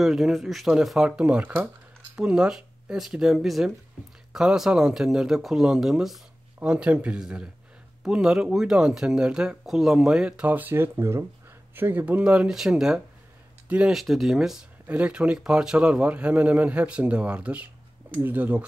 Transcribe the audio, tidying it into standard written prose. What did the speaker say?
Gördüğünüz 3 tane farklı marka. Bunlar eskiden bizim karasal antenlerde kullandığımız anten prizleri. Bunları uydu antenlerde kullanmayı tavsiye etmiyorum. Çünkü bunların içinde direnç dediğimiz elektronik parçalar var. Hemen hemen hepsinde vardır. %90.